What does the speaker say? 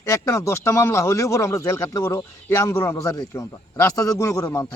একটা না 10টা মামলা হলেও পরে আমরা জেল কাটলে পরেও এই আন্দোলন আমরা জারি রাখি। আমরা রাস্তাতে গুণ করে মান।